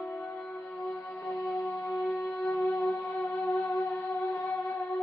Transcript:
(no speech)